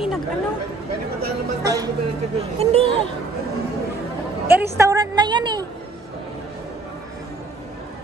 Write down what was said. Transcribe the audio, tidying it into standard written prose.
Nag-ano? Pwede pa tayo naman tayo diretso dun eh. Hindi. Eh, restaurant na yan eh.